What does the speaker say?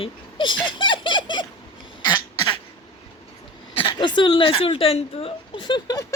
তো চুল নাই, চুল টানতো।